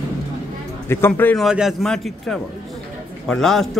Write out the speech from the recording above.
The complaint was asthmatic troubles. For last